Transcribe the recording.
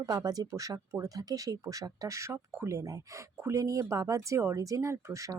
বাবা যে পোশাক পরে থাকে সেই পোশাকটা সব খুলে নেয়। খুলে নিয়ে বাবার যে অরিজিনাল পোশাক।